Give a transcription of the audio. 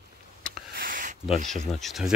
Дальше, значит,